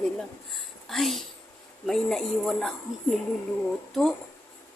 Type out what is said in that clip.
Lang. Ay, may naiwan akong niluluto.